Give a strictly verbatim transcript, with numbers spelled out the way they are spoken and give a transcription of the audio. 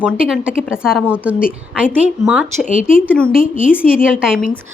ఒంటి గంటకి ప్రసారం అవుతుంది. అయితే మార్చ్ ఎయిటీన్త్ నుండి ఈ సీరియల్ టైమింగ్స్.